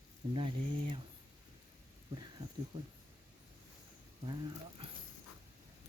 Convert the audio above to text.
ผมได้แล้ว ครับทุกคน ว้าว